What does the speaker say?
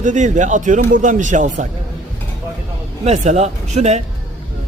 Değil de atıyorum buradan bir şey alsak. Mesela şu ne?